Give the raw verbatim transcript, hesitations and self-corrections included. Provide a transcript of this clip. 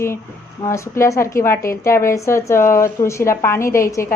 सुकल्यासारखी वाटेल त्यावेळेसच तुळशीला पाणी द्यायचे.